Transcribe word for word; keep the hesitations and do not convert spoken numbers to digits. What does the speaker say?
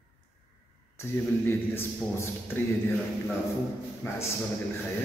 طيب الليد les spots بالطريه ديال ال plafond مع الصباغ ديال الخيال.